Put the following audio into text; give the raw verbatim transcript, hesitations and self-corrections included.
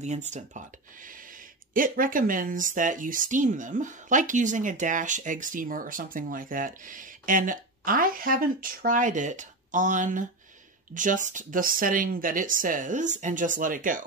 The Instant Pot. It recommends that you steam them, like using a Dash egg steamer or something like that. And I haven't tried it on just the setting that it says and just let it go.